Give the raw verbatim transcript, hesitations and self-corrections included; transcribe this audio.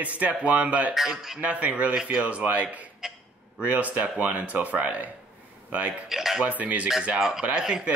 It's step one, but it, nothing really feels like real step one until Friday. Like, Yeah. once the music is out. But I think that.